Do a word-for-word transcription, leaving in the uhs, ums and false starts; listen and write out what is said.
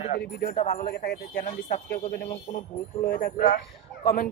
যদি ভিডিওটা ভালো লেগে থাকে তো চ্যানেলটি সাবস্ক্রাইব করবেন এবং কোনো ভুল টুল হয়ে থাকলে কমেন্ট।